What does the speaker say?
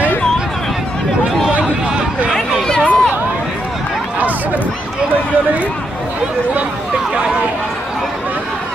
Over Germany. Big guy here.